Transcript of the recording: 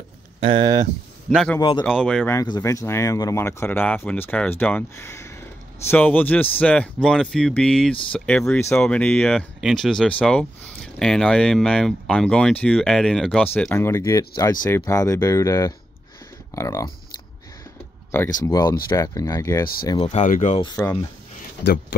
Not going to weld it all the way around because eventually I am going to want to cut it off when this car is done. So we'll just run a few beads every so many inches or so. And I'm going to add in a gusset. I'm going to get, I'd say probably about, I don't know, probably get some welding strapping, I guess. And we'll probably go from the